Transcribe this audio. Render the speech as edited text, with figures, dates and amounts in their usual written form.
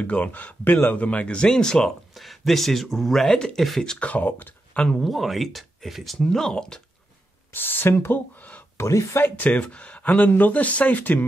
Gun below the magazine slot. This is red if it's cocked and white if it's not. Simple but effective, and another safety